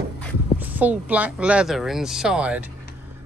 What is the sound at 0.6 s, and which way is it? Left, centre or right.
Speech, centre.